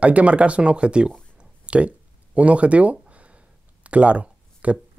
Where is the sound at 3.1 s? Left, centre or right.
Right.